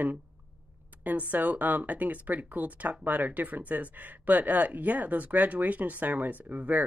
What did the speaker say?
And so I think it's pretty cool to talk about our differences. But yeah, those graduation ceremonies, very